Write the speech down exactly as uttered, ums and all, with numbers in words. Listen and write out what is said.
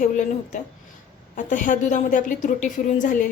ठेवलं नव्हतं. आता ह्या दुधामध्ये आपली त्रुटी फिरून झालेली.